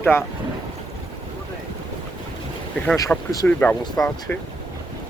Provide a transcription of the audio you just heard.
এখানে সব কিছুরই ব্যবস্থা আছে।